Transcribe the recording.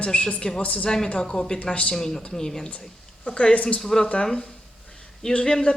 Już wszystkie włosy, zajmie to około 15 minut mniej więcej. Ok, jestem z powrotem. Już wiem,